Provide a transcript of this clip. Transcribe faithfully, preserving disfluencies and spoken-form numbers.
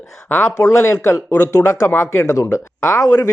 ആ പൊള്ളലേൽക്കൽ ഒരു തുടക്കമാക്കേണ്ടതുണ്ട്. ആ ഒരു.